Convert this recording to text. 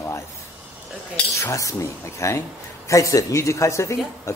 Life. Okay. Trust me, okay? Kitesurfing. You do kitesurfing? Yeah.